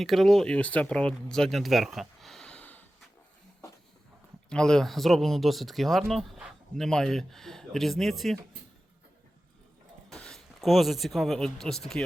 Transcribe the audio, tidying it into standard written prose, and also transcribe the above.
Крило і ось ця права задня дверка. Але зроблено досить таки гарно, немає різниці. Кого зацікавив ось такий.